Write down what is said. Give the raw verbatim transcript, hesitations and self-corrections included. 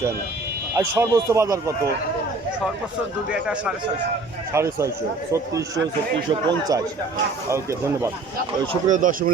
আর সর্বোচ্চ বাজার কত? সর্বোচ্চ দুটো এটা সাড়ে ছয়শো। সাড়ে ছয়শো, ছত্রিশশো, ছত্রিশশো পঞ্চাশ। ওকে, ধন্যবাদ। ওই সুপ্রিয় দর্শক।